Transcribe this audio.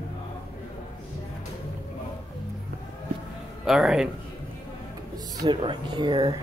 Alright. Sit right here.